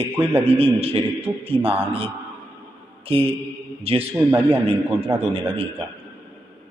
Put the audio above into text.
È quella di vincere tutti i mali che Gesù e Maria hanno incontrato nella vita.